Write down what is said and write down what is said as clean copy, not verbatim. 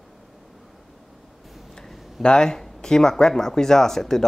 Đây, khi mà quét mã QR sẽ tự động.